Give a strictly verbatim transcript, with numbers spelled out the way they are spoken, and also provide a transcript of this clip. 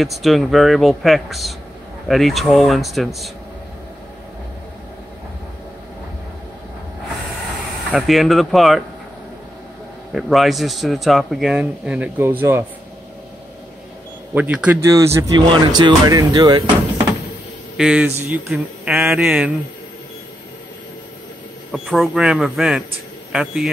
It's doing variable pecks at each hole instance. At the end of the part, it rises to the top again and it goes off. What you could do is, if you wanted to, I didn't do it, is you can add in a program event at the